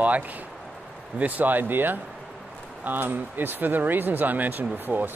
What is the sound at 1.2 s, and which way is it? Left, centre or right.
Speech, right.